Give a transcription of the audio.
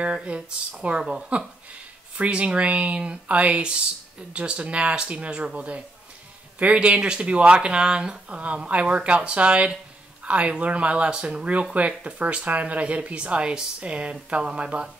It's horrible. Freezing rain, ice, just a nasty, miserable day. Very dangerous to be walking on. I work outside. I learned my lesson real quick the first time that I hit a piece of ice and fell on my butt.